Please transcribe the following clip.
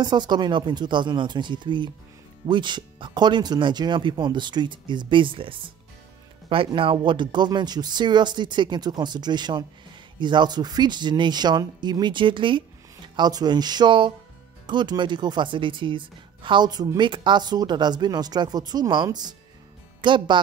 Census coming up in 2023, which according to Nigerian people on the street is baseless. Right now, what the government should seriously take into consideration is how to feed the nation immediately, how to ensure good medical facilities, how to make ASUU that has been on strike for 2 months get back.